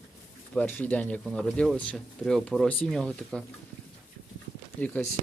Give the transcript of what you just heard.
В перший день, як воно родилося, при опоросі в нього така якась.